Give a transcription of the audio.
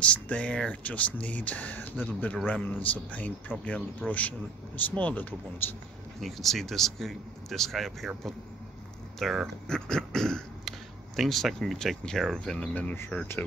There just need a little bit of remnants of paint, probably on the brush, and small little ones. And you can see this guy up here, but they're things that can be taken care of in a minute or two.